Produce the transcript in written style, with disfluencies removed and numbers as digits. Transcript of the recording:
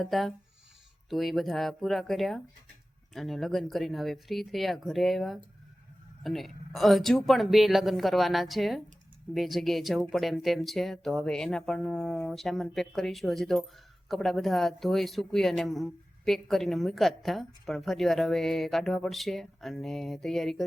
હતા, તો એ બધા પૂરા કર્યા અને લગ્ન કરીને હવે ફ્રી થયા, ઘરે આવ્યા. અને હજુ પણ બે લગ્ન કરવાના છે, બે જગ્યાએ જવું પડે એમ તેમ છે. તો હવે એના પણ સામાન પેક કરીશું. હજી તો કપડાં બધા ધોઈ સૂકવી અને પેક કરીને મૂક્યા જ હતા, પણ ફરીવાર હવે કાઢવા પડશે અને તૈયારી કરી.